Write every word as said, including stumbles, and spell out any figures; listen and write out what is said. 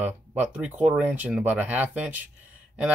About three quarter inch and about a half inch. And